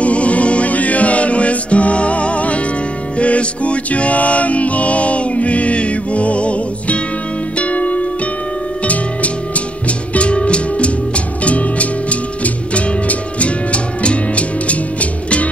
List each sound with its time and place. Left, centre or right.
0.0 s music: left
9.8 s music: left